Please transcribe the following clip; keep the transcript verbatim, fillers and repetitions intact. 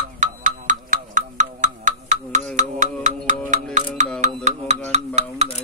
Đầu.